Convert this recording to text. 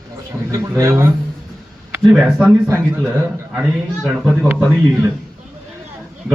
म्हणजे व्यासांनी सांगितलं आणि गणपती बाप्पांनी लिहिलं.